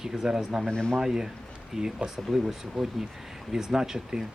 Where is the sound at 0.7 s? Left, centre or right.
Centre.